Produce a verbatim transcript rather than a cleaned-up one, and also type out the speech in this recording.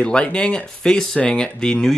Lightning facing the New